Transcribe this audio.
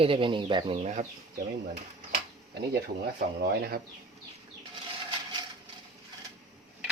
ก็จะเป็นอีกแบบหนึ่งนะครับ จะไม่เหมือน อันนี้จะถุงละ200นะครับ